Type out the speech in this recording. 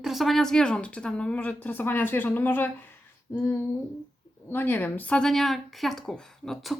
Tresowania zwierząt, czy tam, no może tresowania zwierząt, no może, no nie wiem, sadzenia kwiatków, no.